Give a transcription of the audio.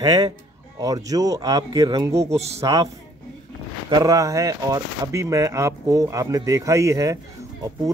है और जो आपके रंगों को साफ कर रहा है। और अभी मैं आपको, आपने देखा ही है और पूरा।